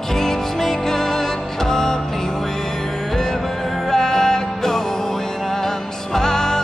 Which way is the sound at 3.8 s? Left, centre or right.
Centre.